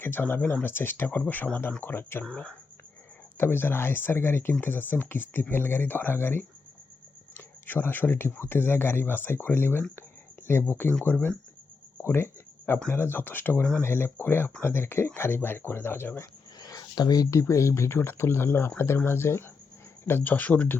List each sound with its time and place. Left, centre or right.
0.0 s speech: left
2.2 s speech: centre
3.3 s speech: left
7.3 s a sound: left
8.4 s speech: left
16.6 s a sound: left
17.5 s speech: left; by 20.7 s centre